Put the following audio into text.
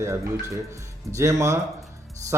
આવ્યું છે, જેમાં.